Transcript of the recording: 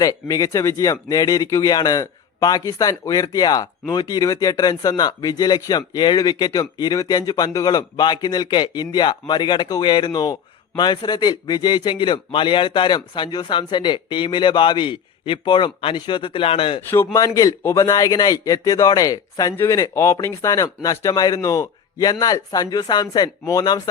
മികച്ച വിജയം നേടിയിരിക്കുകയാണ്. പാകിസ്ഥാൻ ഉയർത്തിയ 128 റൺസ് എന്ന വിജയലക്ഷ്യം 7 വിക്കറ്റും 25 പന്തുകളും ബാക്കി നിൽക്കെ ഇന്ത്യ മറികടക്കുകയായിരുന്നു. മത്സരത്തിൽ വിജയിച്ചെങ്കിലും മലയാളി താരം സഞ്ജു സാംസന്റെ ടീമിലെ ഭാവി ഇപ്പോഴും അനിശ്ചിതത്വത്തിലാണ്. ശുഭ്മാൻ ഗിൽ ഉപനായകനായി എത്തിയതോടെ സഞ്ജുവിന് ഓപ്പണിംഗ് സ്ഥാനം നഷ്ടമായിരുന്നു. എന്നാൽ സഞ്ജു സാംസൺ മൂന്നാം